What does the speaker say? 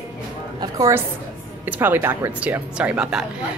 Of course, it's probably backwards too. Sorry about that.